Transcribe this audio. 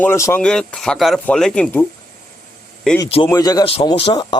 মঙ্গলের সঙ্গে থাকার ফলে কিন্তু এই জমি জায়গার সমস্যা।